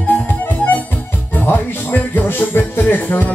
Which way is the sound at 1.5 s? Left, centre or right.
Left.